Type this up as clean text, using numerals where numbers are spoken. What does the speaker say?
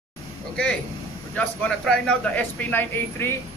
Okay, we're just gonna try now the SP9A3.